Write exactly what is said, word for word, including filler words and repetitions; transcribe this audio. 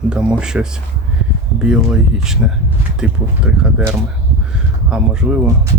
Дамо щось біологічне, типу триходерми. А можливо,